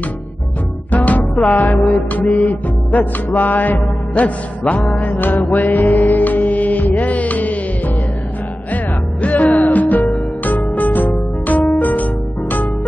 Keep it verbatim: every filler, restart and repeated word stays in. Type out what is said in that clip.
Come fly with me, let's fly, let's fly away. Yeah, yeah, yeah.